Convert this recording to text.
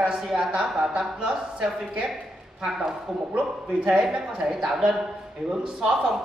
Galaxy A8 và A8 Plus selfie kép hoạt động cùng một lúc, vì thế nó có thể tạo nên hiệu ứng xóa phông.